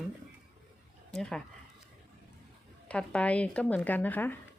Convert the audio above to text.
เนี่ยค่ะ ถัดไปก็เหมือนกันนะคะ